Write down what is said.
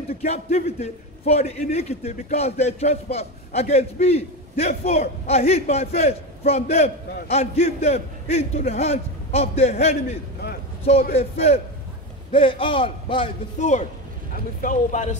Into captivity for the iniquity, because they trespass against me. Therefore I hid my face from them and give them into the hands of their enemies. So they fell, they all by the sword. And we fell by the